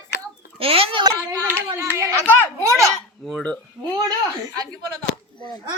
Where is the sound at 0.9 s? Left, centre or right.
Right.